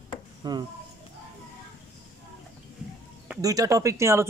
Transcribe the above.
দুইটা টপিক নিয়ে আলোচনা।